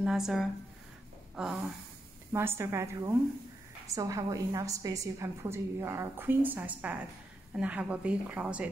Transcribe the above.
Another master bedroom. So have enough space you can put your queen size bed and have a big closet.